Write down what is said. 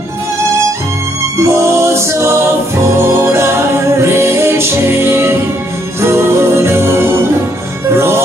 Moso fura rechi.